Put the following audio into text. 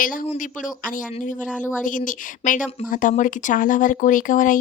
ఎలా ఉంది ఇప్పుడు అని అన్ని వివరాలు అడిగింది. మేడం, మా తమ్ముడికి చాలా వరకు రికవర్.